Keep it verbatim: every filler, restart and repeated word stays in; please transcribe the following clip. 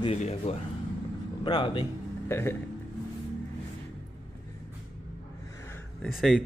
Dele agora. Ficou brabo, hein? É isso aí.